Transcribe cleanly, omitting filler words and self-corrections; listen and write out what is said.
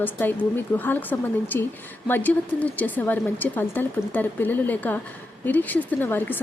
వస్తాయి. భూమి గృహాలకు సంబంధించి మధ్యవర్తిత్వం చేసేవారు మంచి ఫలితాలు పొందుతారు. పిల్లలు లేక నిరీక్షిస్తున్న వారికి.